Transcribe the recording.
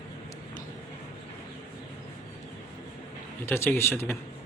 এটা চিকিৎসা দিবেন।